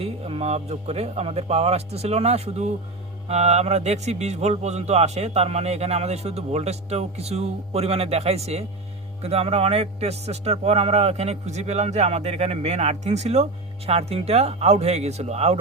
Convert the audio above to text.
মাপযোগ করে আমাদের পাওয়ার আসতেছিল না, শুধু আমরা দেখছি 20 ভোল্ট পর্যন্ত আসে, তার মানে এখানে আমাদের শুধু ভোল্টেজটাও কিছু পরিমাণে দেখাইছে। কিন্তু আমরা অনেক টেস্ট চেষ্টার পর আমরা এখানে খুঁজে পেলাম যে আমাদের এখানে মেন আর্থিং ছিল, সে আর্থিংটা আউট হয়ে গেছিলো। আউট।